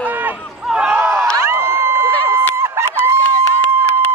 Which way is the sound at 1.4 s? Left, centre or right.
Right.